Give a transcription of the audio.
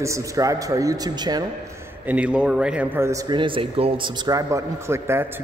Subscribe to our YouTube channel. In the lower right-hand part of the screen is a gold subscribe button. Click that to